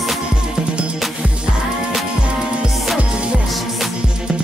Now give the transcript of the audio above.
It's so delicious.